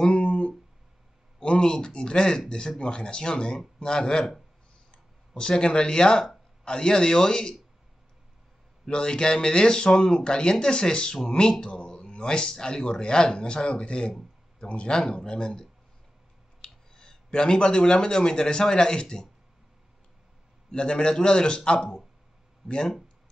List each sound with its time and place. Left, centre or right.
0.2 s a sound: left
1.4 s speech: left
8.8 s speech: left
11.6 s a sound: left
12.2 s speech: left
20.7 s speech: left